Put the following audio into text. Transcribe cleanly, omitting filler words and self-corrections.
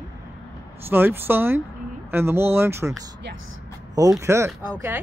Snipes sign and the mall entrance. Yes. Okay. Okay.